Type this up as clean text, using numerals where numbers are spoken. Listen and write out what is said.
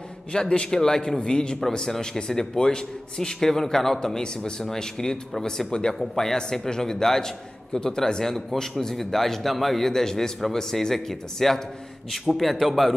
Já deixa aquele like no vídeo para você não esquecer depois. Se inscreva no canal também se você não é inscrito, para você poder acompanhar sempre as novidades que eu estou trazendo com exclusividade da maioria das vezes para vocês aqui, tá certo? Desculpem até o barulho.